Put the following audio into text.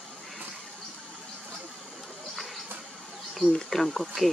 En el tronco que